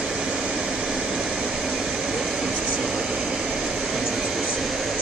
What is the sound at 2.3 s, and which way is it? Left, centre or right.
Vehicle, centre.